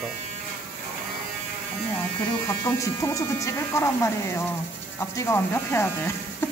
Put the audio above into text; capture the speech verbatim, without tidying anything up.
아니야. 그리고 가끔 뒤통수도 찍을 거란 말이에요. 앞뒤가 완벽해야 돼.